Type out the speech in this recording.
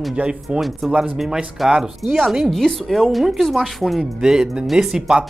De iPhone, celulares bem mais caros. E além disso, é o único smartphone nesse patamar.